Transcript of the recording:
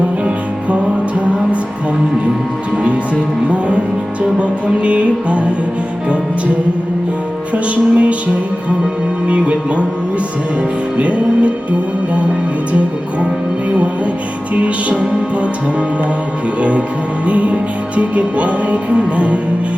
ขอถามสักคำหนึ่งจะมีสิทธิ์ไหม จะบอกคำนี้ไป กับเธอ เพราะฉันไม่ใช่คนมีเวทมนต์วิเศษเนรมิตดวงดาวให้เธอก็คงไม่ไหวที่ฉันพอทำได้คือเอ่ยคำนี้ที่เก็บไว้ข้างใน